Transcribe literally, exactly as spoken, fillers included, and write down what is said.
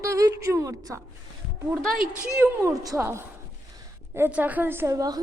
Burada üç yumurta. Burada iki yumurta. Evet arkadaşlar, bakın.